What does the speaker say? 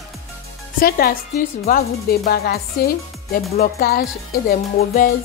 Cette astuce va vous débarrasser des blocages et des mauvaises